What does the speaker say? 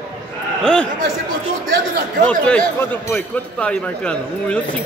Hã? Não, mas você botou o dedo na câmera. Botei. Quanto foi? Quanto tá aí marcando? 1 minuto e